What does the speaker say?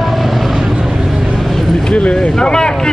Michele è qua.